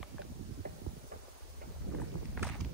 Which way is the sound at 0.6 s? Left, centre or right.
Right.